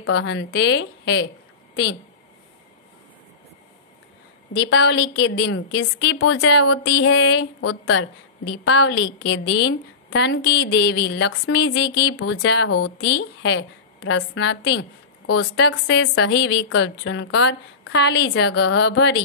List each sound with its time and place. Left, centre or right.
0.0 s a woman's voice: left
4.6 s a woman's voice: left
6.1 s a woman's voice: left
6.9 s a woman's voice: left
13.0 s a woman's voice: left